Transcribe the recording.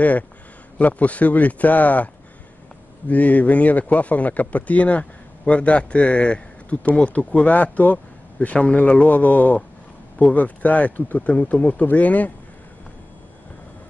La possibilità di venire qua a fare una cappatina, guardate, tutto molto curato, diciamo nella loro povertà è tutto tenuto molto bene.